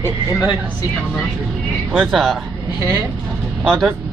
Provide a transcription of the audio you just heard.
Emergency hammer. Where's that? Here. I don't.